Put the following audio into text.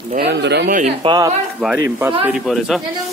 डडेलधुरामा हिमपात, भारी हिमपात फेरि परेछ।